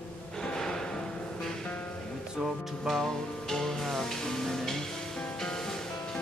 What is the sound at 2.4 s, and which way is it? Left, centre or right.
Music, centre.